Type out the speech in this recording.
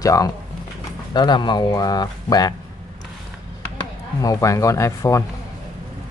Chọn đó là màu bạc, màu vàng gold iPhone.